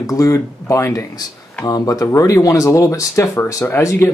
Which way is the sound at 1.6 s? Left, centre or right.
Left.